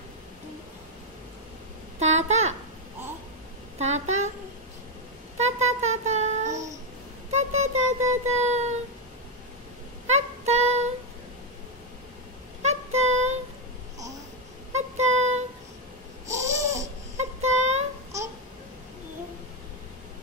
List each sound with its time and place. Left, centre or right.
2.0 s child singing: right
3.7 s a woman's voice: right
5.4 s child singing: right
10.0 s child singing: right
12.6 s child singing: right
14.7 s child singing: right
16.3 s babbling: centre
17.2 s a sound: right